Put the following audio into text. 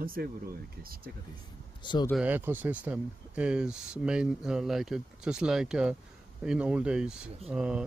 컨셉으로 이렇게 식재가 되어 있습니다. So the ecosystem is main just like in old days.